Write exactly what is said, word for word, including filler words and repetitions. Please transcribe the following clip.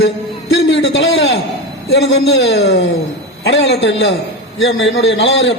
திரும்பிக்கிட்டு தலைவரை எனக்கு வந்து அடையாள அட்டை இல்லை, என்னுடைய நலவாரிய.